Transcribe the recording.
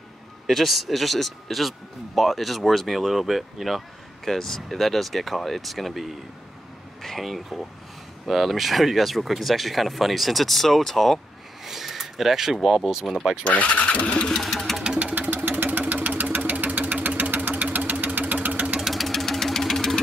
It just worries me a little bit, you know, because if that does get caught, it's gonna be painful. Let me show you guys real quick. It's actually kind of funny since it's so tall, it actually wobbles when the bike's running.